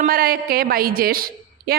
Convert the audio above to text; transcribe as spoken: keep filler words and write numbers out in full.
മാരായ K Baijesh, M.